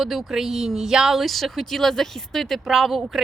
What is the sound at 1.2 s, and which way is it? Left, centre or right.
Speech, centre.